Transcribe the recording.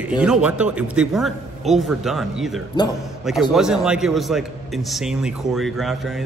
You know what though? They weren't overdone either. No. Like it wasn't like it was like insanely choreographed or anything.